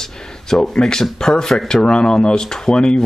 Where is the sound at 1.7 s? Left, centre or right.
Left.